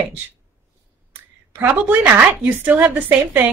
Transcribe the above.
Probably not. You still have the same thing.